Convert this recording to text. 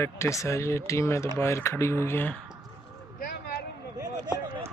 Practice है, ये टीमें तो बाहर खड़ी हुई हैं।